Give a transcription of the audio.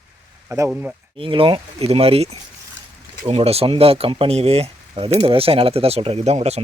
அதான் உண்மை. நீங்களும் இது மாதிரி உங்களோட சொந்த கம்பெனியவே, அதாவது இந்த விவசாய நிலத்தை தான் சொல்கிறேன், இதுதான் உங்களோட சொந்த.